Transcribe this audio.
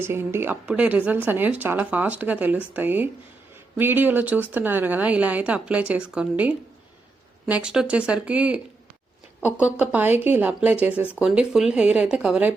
చేయండి. అప్పుడే రిజల్ట్స్ అనేవి చాలా ఫాస్ట్గా తెలుస్తాయి. వీడియోలో చూస్తున్నారు కదా, ఇలా అయితే అప్లై చేసుకోండి. నెక్స్ట్ వచ్చేసరికి ఒక్కొక్క పాయకి ఇలా అప్లై చేసేసుకోండి. ఫుల్ హెయిర్ అయితే కవర్.